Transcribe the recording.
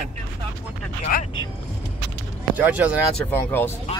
This up with the judge. Judge doesn't answer phone calls.